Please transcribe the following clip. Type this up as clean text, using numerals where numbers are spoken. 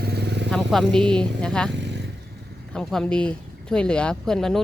ทำความดีนะคะ ทำความดีช่วยเหลือเพื่อนมนุษย์